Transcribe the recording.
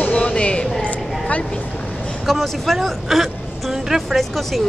Jugo de Calpis. Como si fuera un refresco sin